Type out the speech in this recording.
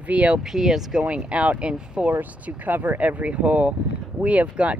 VLP is going out in force to cover every hole. We have got